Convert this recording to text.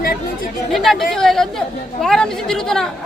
నిన్న నుంచి వారం నుంచి తిరుగుతున్నా.